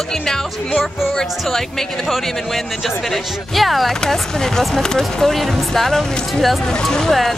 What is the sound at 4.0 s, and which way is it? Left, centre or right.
Speech, centre.